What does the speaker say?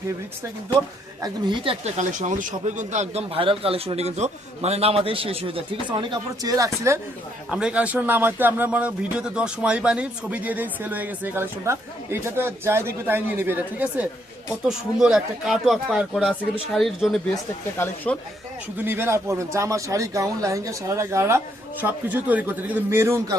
ফেব্রিক্সটা কিন্তু একদম হিট একটা কালেকশন, আমাদের শপে কিন্তু একদম ভাইরাল কালেকশন। এটা কিন্তু মানে নামাতেই শেষ হয়ে যায়, ঠিক আছে? অনেক কাপড় চেয়ে রাখছিলেন, আমরা এই কালেকশন নামাতে আমরা মানে ভিডিওতে দেওয়ার সময় পাইনি, ছবি দিয়ে দিয়ে সেল হয়ে গেছে এই কালেকশনটা। এইটাতে যাই দেখবে তাই নিয়ে নেবে এটা, ঠিক আছে? কত সুন্দর একটা কাটওয়ার্ক পার করা আছে, কিন্তু শাড়ির জন্য বেস্ট একটা কালেকশন। শুধু নিবেন আর পরবেন। জামা, শাড়ি, গাউন, লেহেঙ্গা, সারারা, গাড়া সবকিছু তৈরি করতে। এটা কিন্তু মেরুন কালার।